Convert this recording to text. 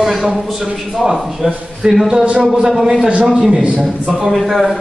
Pamiętam, bo poszedłem się załatwić, nie? Ty, no to trzeba było zapamiętać rząd i miejsce. Zapamiętałem.